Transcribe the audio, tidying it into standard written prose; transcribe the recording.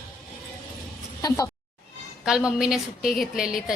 काल मम्मीने सुट्टी घेतलेली.